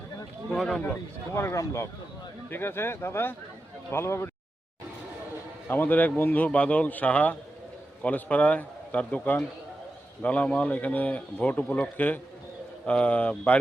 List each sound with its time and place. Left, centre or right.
0.5 s speech: centre
1.3 s speech: left
5.6 s a man's voice: left